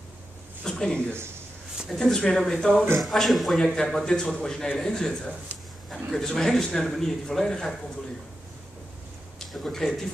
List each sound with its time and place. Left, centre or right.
0.7 s a man's voice: centre
9.5 s speech: centre